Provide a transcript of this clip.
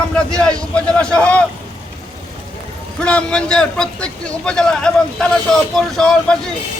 আমরা দিরাই উপজেলা সহ সুনামগঞ্জের প্রত্যেকটি উপজেলা এবং থানা সহ পৌর শহরবাসী।